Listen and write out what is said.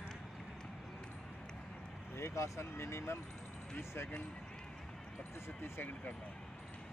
एक आसन minimum 30 second, 25 से 30 सेकंड करना है।